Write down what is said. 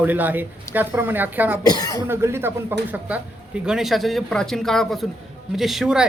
लावलेला आहे. त्याचप्रमाणे अख्ख्या आपण पूर्ण गल्लीत आपण पाहू शकता की गणेशाचे जे प्राचीन काळापासून म्हणजे शिवराय.